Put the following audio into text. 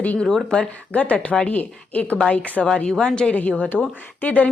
Ring road પર ગત અઠવાડિયે એક બાઇક સવાર યુવાન જઈ રહ્યો હતો. તે દરમિયાન.